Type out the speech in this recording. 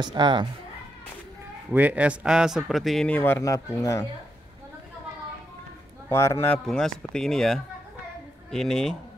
WSA. WSA seperti ini warna bunga. Warna bunga seperti ini ya. Ini.